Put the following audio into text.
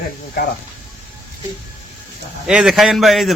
কারা? এই যে খাইয়েন ভাই, এই যে।